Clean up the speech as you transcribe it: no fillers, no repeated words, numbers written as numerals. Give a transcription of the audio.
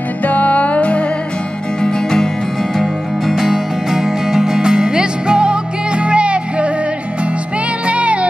The dark. This broken record spinning.